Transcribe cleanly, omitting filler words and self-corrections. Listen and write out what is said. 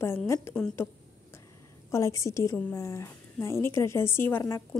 banget untuk koleksi di rumah. Nah, ini gradasi warna